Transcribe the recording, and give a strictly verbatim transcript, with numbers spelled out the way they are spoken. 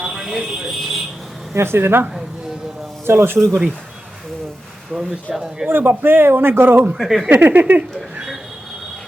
নিয়ে আসছি না, চলো শুরু করি। ওরে বাপরে, অনেক গরম।